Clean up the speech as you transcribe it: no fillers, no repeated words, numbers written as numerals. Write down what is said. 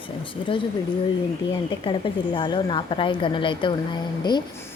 Friends, ఈరోజు video ఏంటి అంటే కడప జిల్లాలో నాపరాయి గనులు అయితే ఉన్నాయండి.